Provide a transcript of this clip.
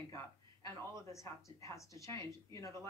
Up, and all of this has to change. You know, the